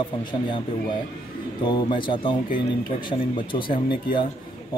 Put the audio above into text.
Function यहाँ पे हुआ है, तो मैं चाहता हूँ कि इन इंटरेक्शन इन बच्चों से हमने किया।